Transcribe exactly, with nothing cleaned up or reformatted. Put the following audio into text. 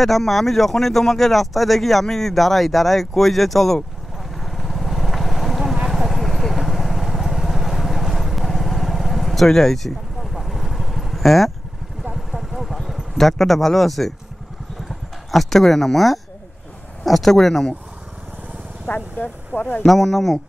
ঠাম্মা, আমি যখনই তোমাকে রাস্তায় দেখি আমি দাঁড়াই দাঁড়াই কই যে চলো। চলে আইছি। হ্যাঁ, ডাক্তারটা ভালো আছে। আস্তে করে নামো, হ্যাঁ আস্তে করে নামো, নামো নামো।